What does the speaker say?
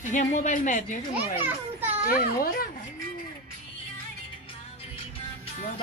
यहाँ मोबाइलमा हेर्ने हो कि मोबाइलमा? ए हो र।